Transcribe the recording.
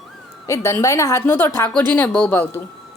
એ ધનબાઈના હાથનું તો ઠાકોરજીને બહુ ભાવતું.